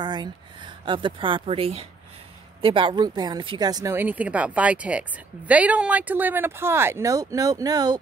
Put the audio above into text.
Of the property. They're about root bound. If you guys know anything about Vitex, they don't like to live in a pot. Nope, nope, nope.